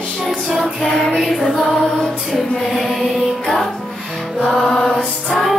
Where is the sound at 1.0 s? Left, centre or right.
Centre.